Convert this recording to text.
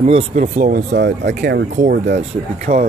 I'm gonna spit a flow inside. I can't record that shit because.